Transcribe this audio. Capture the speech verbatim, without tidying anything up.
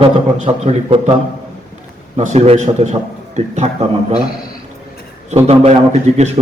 তখন ছাত্রলীগ করতাম, নাসির ভাইয়ের সাথে থাকতাম আমরা। সুলতান ভাই আমাকে জিজ্ঞেস।